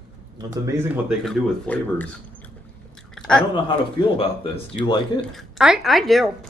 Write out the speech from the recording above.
It's amazing what they can do with flavors. I don't know how to feel about this. Do you like it? I do.